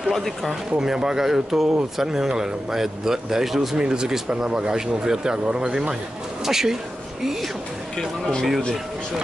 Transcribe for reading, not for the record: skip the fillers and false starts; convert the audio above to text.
Pro lado de cá. Pô, minha bagagem, eu tô sério mesmo, galera. É 10, 12 minutos aqui esperando a bagagem, não veio até agora, mas vem mais. Achei. Ih, humilde.